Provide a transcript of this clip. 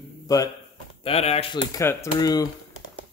But that actually cut through.